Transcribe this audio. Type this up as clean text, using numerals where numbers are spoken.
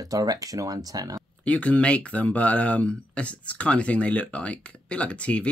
A directional antenna. You can make them, but it's the kind of thing they look like. A bit like a TV.